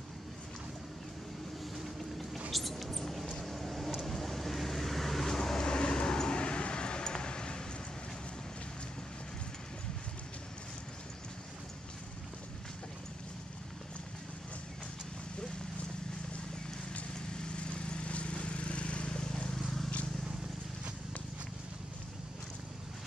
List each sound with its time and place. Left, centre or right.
2.5 s mouse: centre
4.0 s vehicle: centre; by 7.6 s left
17.1 s lawn mower: left